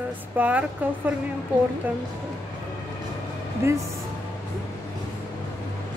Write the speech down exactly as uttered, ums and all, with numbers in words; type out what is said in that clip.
Sparkle for me important. This.